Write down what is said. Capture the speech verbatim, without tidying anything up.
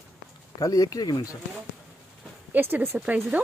खाली एक एक ಮಿನಿಟ್ ಸರ್. ಎಷ್ಟಿದೆ ಸರ್ ಪ್ರೈಸ್ ಇದು?